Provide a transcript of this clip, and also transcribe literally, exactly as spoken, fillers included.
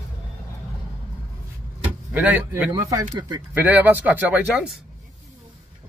Vidya, Yeah, give me five quick pick. Vidya, you have a scratcher by chance?